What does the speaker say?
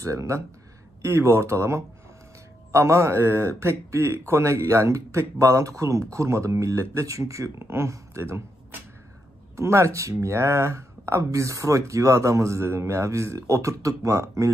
Üzerinden. İyi bir ortalama. Ama pek bir yani pek bağlantı kurmadım milletle. Çünkü dedim. Bunlar kim ya? Abi biz Freud gibi adamız dedim ya. Biz oturttuk mu?